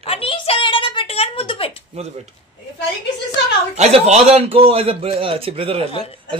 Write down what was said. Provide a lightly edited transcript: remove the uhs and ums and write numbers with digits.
నీ ఇష్టం ఏడైనా పెట్టు కానీ ముద్దు పెట్టు. ముద్దు పెట్టు. As a father అనుకో, as a brother.